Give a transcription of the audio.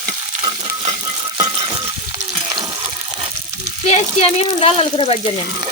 পেঁয়াজটি আমি এখন লাল লাল করে ভাজিয়ে নেব।